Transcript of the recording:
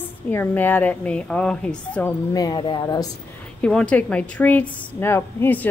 You're mad at me. Oh, he's so mad at us. He won't take my treats. Nope, he's just.